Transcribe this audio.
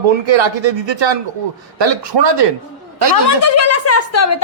বোনকে রাখিতে দিতে চান, তাহলে সোনা দেন, তাই তো? সামন্ত জুয়েলার্সে আসতে হবে।